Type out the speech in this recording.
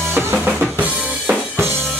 (no speech)